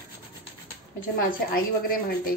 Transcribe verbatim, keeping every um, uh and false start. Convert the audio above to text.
म्हणजे माझी आई वगैरे म्हणते.